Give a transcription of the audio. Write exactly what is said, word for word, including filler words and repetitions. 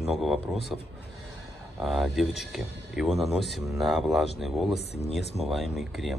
Много вопросов. А, девочки, его наносим на влажные волосы, несмываемый крем.